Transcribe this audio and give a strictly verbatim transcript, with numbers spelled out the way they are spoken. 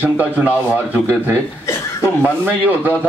का चुनाव हार चुके थे, तो मन में ये होता था।